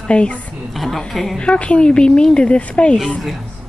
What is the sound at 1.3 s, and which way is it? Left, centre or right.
A woman's voice, left.